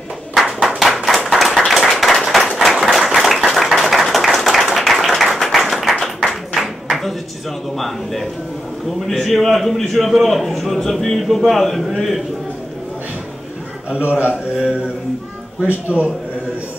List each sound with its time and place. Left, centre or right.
0.4 s clapping: centre
2.5 s a sound: centre
3.0 s clapping: centre
6.2 s a sound: centre
7.7 s a man's voice: centre
15.6 s a man's voice: right